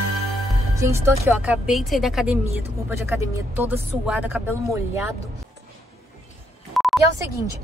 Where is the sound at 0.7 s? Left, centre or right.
Centre.